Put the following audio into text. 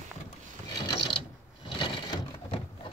(no speech)